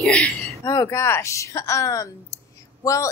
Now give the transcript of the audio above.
Oh gosh. Well,